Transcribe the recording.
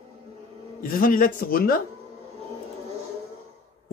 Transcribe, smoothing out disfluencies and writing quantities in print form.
Ist das schon die letzte Runde?